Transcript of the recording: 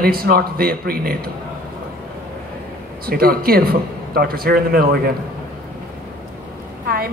It's not there prenatal. So be careful. Doctor's here in the middle again. Hi,